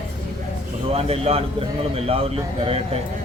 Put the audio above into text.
ഭഗവാന്റെ എല്ലാ അനുഗ്രഹങ്ങളും എല്ലാവരിലും നിറയട്ടെ.